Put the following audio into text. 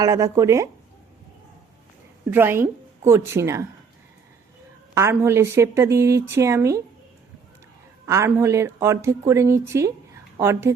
আলাদা করে ড্রয়িং করছি না। আর্মহোলের শেপটা দিয়ে দিচ্ছি আমি। আর্মহোলের অর্ধেক করে নিচ্ছি, অর্ধেক।